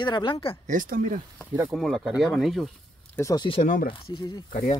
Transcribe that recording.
Piedra blanca. Esta, mira, mira cómo la careaban ellos. Eso así se nombra. Sí, sí, sí. Carear.